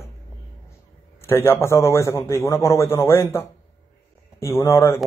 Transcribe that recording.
Que ya ha pasado dos veces contigo, una con Roberto 90 y una hora con